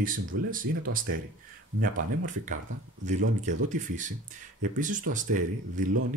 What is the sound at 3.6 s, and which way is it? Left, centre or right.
Speech, right.